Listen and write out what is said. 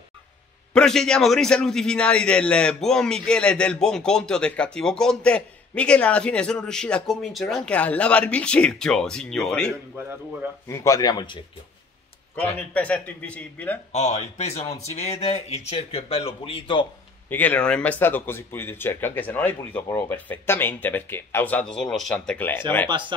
Procediamo con i saluti finali del buon Michele e del buon Conte o del cattivo Conte. Michele alla fine sono riuscito a convincere anche a lavarmi il cerchio, signori. Inquadratura. Inquadriamo il cerchio. Con il pesetto invisibile. Oh, il peso non si vede, il cerchio è bello pulito. Michele non è mai stato così pulito il cerchio, anche se non hai pulito proprio perfettamente perché ha usato solo lo Chantecler. Siamo passati.